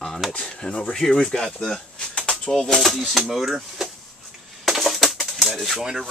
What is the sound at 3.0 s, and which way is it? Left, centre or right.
Speech, centre.